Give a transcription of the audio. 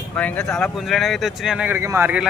మరి ఇంకా చాలా పుంజులు అనేవి అయితే వచ్చినాయి అన్న ఇక్కడికి మార్కెట్లో.